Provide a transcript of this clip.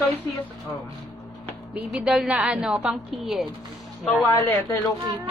Sis. Oh. Baby doll na ano, pang kids. To wallet, Hello Kitty.